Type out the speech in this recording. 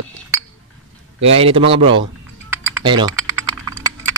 Kaya nito mga bro. Ayun o.